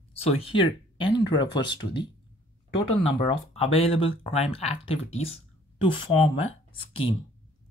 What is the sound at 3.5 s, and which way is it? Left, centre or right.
Speech, left.